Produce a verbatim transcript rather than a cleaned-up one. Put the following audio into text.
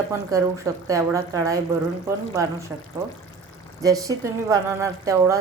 पण करू शकतो, एवढा कढाई भरून पण बनवू शकतो. जशी तुम्ही बनवणार तेवढा.